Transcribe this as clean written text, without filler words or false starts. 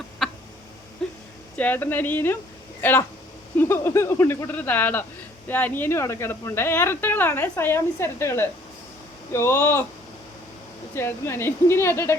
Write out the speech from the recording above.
ചേട്ടനനിയനും, എടാ ഉണ്ണിക്കുട്ടന് താടോ, അനിയനും അവിടെ കിടപ്പുണ്ട്. ഇരട്ടകളാണ്, സയാമിസ് ഇരട്ടകള്. യോ ചേട്ടനും അനിയനും ഇങ്ങനെയായിട്ടാ.